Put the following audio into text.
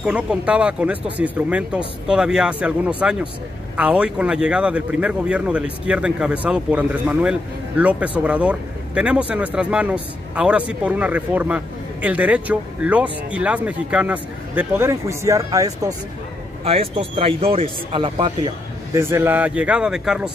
No contaba con estos instrumentos todavía hace algunos años. A hoy, con la llegada del primer gobierno de la izquierda encabezado por Andrés Manuel López Obrador, tenemos en nuestras manos, ahora sí por una reforma, el derecho, los y las mexicanas, de poder enjuiciar a estos traidores a la patria. Desde la llegada de Carlos